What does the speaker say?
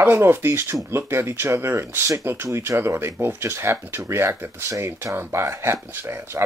I don't know if these two looked at each other and signaled to each other, or they both just happened to react at the same time by happenstance. I